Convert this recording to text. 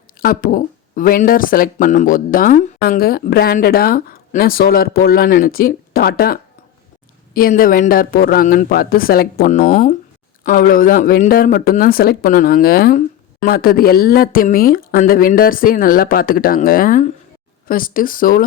அப்போது vendor select பண்ணும்போது தான் நாங்கள் பிராண்டடாக சோலார் போடலான்னு நினச்சி டாட்டா எந்த வெண்டார் போடுறாங்கன்னு பார்த்து செலக்ட் பண்ணோம். அவ்வளவுதான், வெண்டார் மட்டும்தான் செலக்ட் பண்ணோம் நாங்கள். மற்றது எல்லாத்தையுமே அந்த வெண்டார்ஸே நல்லா பார்த்துக்கிட்டாங்க. First solar.